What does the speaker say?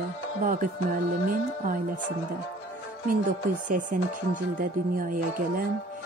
Vaqif müəllimin ailəsində 1982-ci ildə dünyaya gələn.